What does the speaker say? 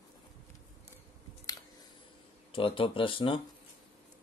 ચોથો પ્રશ્ન.